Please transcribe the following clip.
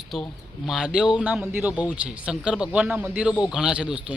તો મહાદેવના મંદિરો બહુ છે, શંકર ભગવાનના મંદિરો બહુ ઘણા છે દોસ્તો.